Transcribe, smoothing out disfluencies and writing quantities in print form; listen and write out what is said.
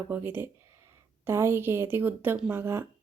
ಆಗೋಗಿದೆ. ತಾಯಿಗೆ ಎದೆಯುದ್ದ ಮಗ.